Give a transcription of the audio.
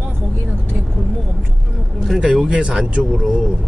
거기는 되게 골목 엄청 골목. 그러니까 여기에서 안쪽으로.